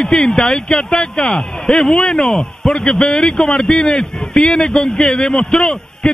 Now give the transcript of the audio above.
Distinta. El que ataca es bueno porque Federico Martínez tiene con qué, demostró que